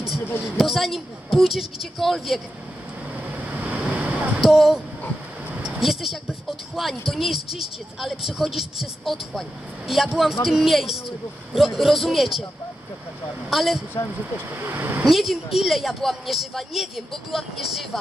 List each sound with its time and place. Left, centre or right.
0.4 s speech: centre
3.5 s waves: right
4.4 s speech: centre
13.5 s speech: centre
14.5 s speech: right
15.0 s speech: centre